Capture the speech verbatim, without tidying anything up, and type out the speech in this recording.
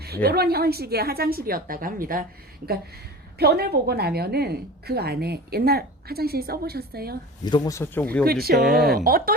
예. 이런 형식의 화장실이었다고 합니다. 그러니까 변을 보고 나면은 그 안에 옛날 화장실 써보셨어요? 이런 거 썼죠, 우리 어릴 그렇죠. 땐. 어떤